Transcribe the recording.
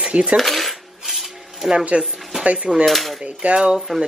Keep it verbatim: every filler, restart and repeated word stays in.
Utensils, and I'm just placing them where they go from the